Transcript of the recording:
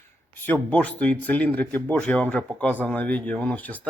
Все, Bosch стоїть, циліндрики Bosch, я вам вже показував на відео, воно чисте.